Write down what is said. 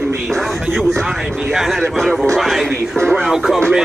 Me. You was eyeing me, I had a better variety. Brown come in.